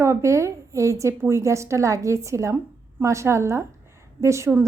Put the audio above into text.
তবে এই যে পুঁই গাছটা লাগিয়েছিলাম, মাশাআল্লাহ বেশ সুন্দর।